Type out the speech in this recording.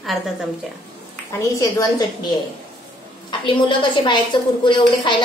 अर्धा चमचा. आणि ही शेजवान चटणी आहे. आपली मुलं कसे बाहेरचं कुरकुरे वगैरे खायला.